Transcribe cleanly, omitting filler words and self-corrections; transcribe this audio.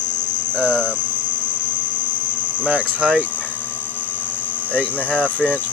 Max height, 8.5 inch.